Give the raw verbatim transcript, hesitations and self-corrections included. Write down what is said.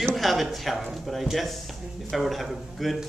Do have a talent, but I guess if I were to have a good